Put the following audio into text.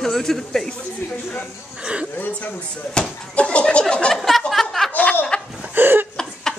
Pillow to the face. Everyone's having sex.